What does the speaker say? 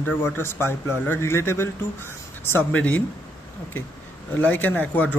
Underwater spy parlor relatable to submarine, okay, like an aquadrome.